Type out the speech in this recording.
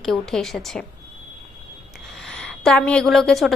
উঠে এসেছে। তো আমি এগুলোকে ছোট